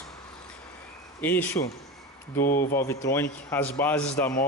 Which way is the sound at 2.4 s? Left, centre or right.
Left.